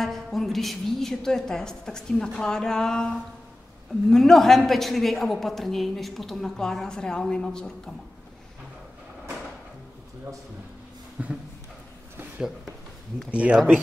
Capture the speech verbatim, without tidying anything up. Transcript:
On když ví, že to je test, tak s tím nakládá mnohem pečlivěji a opatrněji, než potom nakládá s reálnýma vzorkama. To je jasné. Já bych